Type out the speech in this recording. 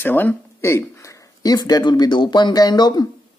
7, 8. If that will be the open kind of.